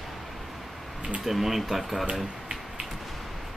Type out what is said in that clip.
Não tem muita cara aí.